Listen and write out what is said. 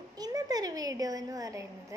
ഇന്നത്തെ ഒരു വീഡിയോ എന്ന് പറയുന്നത്